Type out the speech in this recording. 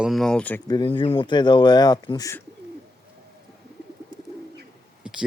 Bakalım ne olacak. Birinci yumurtayı da oraya atmış. İki.